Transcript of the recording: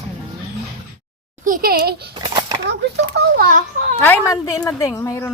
Oh, gusto ko ah. Ay, mandi na ding. Mayroon.